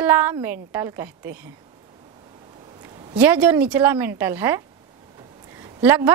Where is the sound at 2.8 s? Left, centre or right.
Centre.